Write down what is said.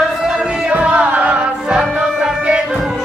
Salto.